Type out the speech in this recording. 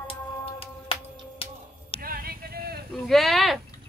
Nggih.